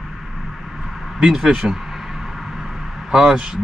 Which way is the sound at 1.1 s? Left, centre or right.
Centre.